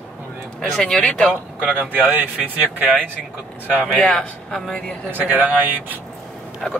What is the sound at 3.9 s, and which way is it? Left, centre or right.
A woman's voice, centre.